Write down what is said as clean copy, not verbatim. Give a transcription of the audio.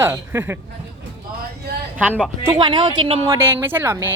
ทันบอกทุกวันเขาก็กินนมงัวแดงไม่ใช่เหรอแม่?